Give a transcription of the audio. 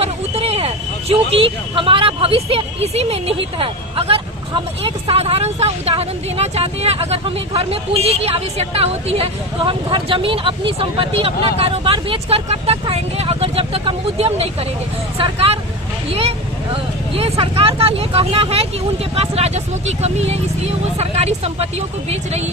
उतरे हैं, क्योंकि हमारा भविष्य इसी में निहित है। अगर हम एक साधारण सा उदाहरण देना चाहते हैं, अगर हमें घर में पूंजी की आवश्यकता होती है तो हम घर, जमीन, अपनी संपत्ति, अपना कारोबार बेचकर कब तक खाएंगे अगर जब तक हम उद्यम नहीं करेंगे। सरकार का ये कहना है कि उनके पास राजस्व की कमी है, इसलिए वो सरकारी संपत्तियों को बेच रही है।